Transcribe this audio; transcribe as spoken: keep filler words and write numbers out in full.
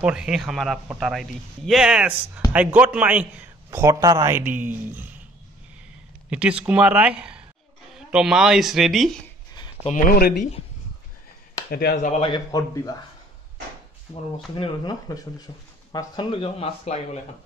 और है हमारा voter I D. Yes, I got my voter I D, Nitish Kumar Rai. তো মা is ready, তো ময়ো ৰেডি। এতিয়া যাব লাগে ভোট দিবা। মোৰ বস্তুখিনি লৈছোঁ ন, লৈছোঁ লৈছোঁ। মাস্কখন লৈ যাওঁ, মাস্ক লাগে বোলে এখন।